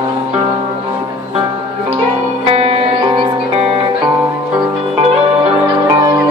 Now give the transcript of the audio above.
(no speech)